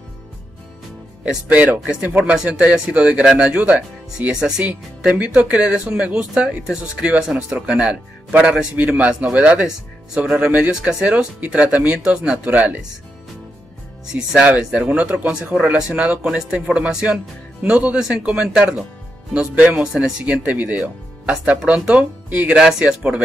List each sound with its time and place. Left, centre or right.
1.5 s speech: right
4.3 s speech: centre
14.1 s speech: centre